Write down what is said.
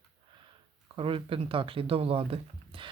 Король Пентаклей до влади.